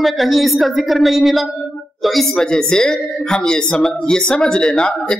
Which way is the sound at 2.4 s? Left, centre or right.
Centre.